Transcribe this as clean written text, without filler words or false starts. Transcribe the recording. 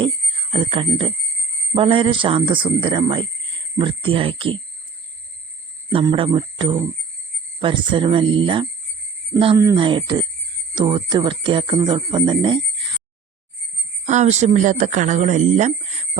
അത് കണ്ട് വളരെ ശാന്തസുന്ദരമായി വൃത്തിയാക്കി നമ്മുടെ മുറ്റവും പരിസരമെല്ലാം നന്നായിട്ട് തൂത്ത് വൃത്തിയാക്കുന്നതോടൊപ്പം തന്നെ ആവശ്യമില്ലാത്ത കളകളെല്ലാം.